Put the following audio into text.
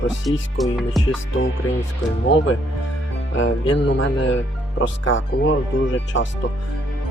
Російської, не чисто української мови. Він у мене проскакував дуже часто.